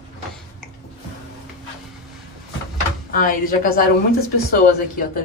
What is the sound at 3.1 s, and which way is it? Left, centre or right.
Speech, left.